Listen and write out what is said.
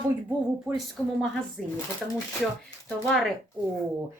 Мабуть, був у польському магазині, тому що товари, о,